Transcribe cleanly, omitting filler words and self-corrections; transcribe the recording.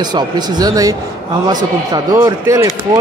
Pessoal, precisando aí arrumar seu computador, telefone.